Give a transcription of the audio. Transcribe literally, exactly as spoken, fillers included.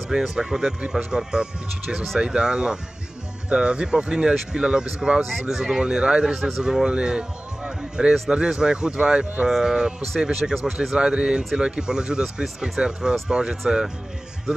Brims, lahko dead gripaš gor pa piči čez vse idealno. Ta whip-off linija je špilala, obiskovalci so bili zadovoljni, riderji so bili zadovoljni. Res, naredili smo en hud vibe, eh, posebej še, ko smo šli z riderji in celo ekipo na Judas Priest koncert v Stožice.